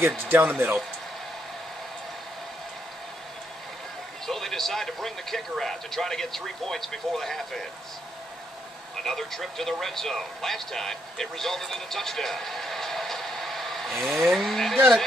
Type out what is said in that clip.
Get down the middle. So they decide to bring the kicker out to try to get 3 points before the half ends. Another trip to the red zone. Last time, it resulted in a touchdown. And got it.